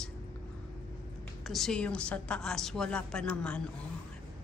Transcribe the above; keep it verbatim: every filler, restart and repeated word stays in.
Kasi yung sa taas, wala pa naman, oh.